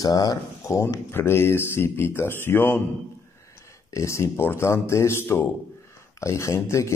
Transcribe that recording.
Con precipitación. Es importante esto. Hay gente que